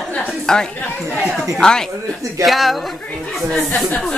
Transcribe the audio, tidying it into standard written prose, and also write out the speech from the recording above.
All right. All right. Go.